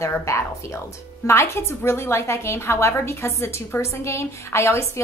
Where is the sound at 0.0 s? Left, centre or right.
Left.